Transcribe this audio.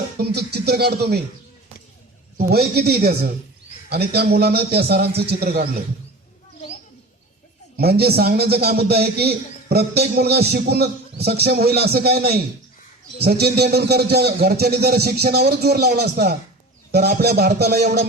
तुमचं चित्र काढतो मी. तो वय किती आहे त्याचं? आणि त्या मुलानं त्या सरांचं चित्र काढलं. म्हणजे सांगण्याचा काय मुद्दा आहे की प्रत्येक मुलगा शिकून सक्षम होईल असं काय नाही. सचिन तेंडुलकरच्या घरच्यांनी जर शिक्षणावर जोर लावला असता तर आपल्या भारताला एवढा.